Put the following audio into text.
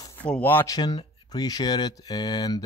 For watching, appreciate it, and